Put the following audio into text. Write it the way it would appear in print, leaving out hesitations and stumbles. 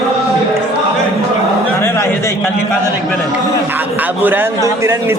আরে রাহে দেয়, কালকে কাজে লিখবে না। আবু রান দুই তিন।